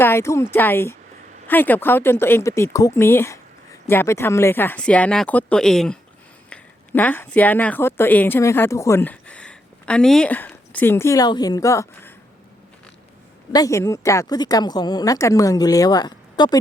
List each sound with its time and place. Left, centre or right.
0.0 s speech: centre
13.5 s speech: centre